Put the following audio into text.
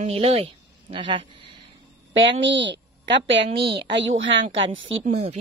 นี้เลยนะคะ แปลงนี้กับแปลงนี้อายุห่างกัน 10 มื้อพี่